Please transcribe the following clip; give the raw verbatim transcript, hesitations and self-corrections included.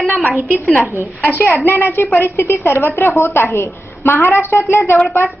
त्यांना माहितीच नाही. अशी अज्ञानाची परिस्थिती सर्वत्र होत आहे. महाराष्ट्रातल्या जवळपास.